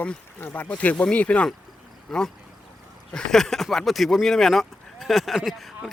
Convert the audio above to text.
ผมบาทบ่ถือบ่มีพี่น้อง เนาะ บาทบ่ถือบ่มีนะแม่เนาะ มัน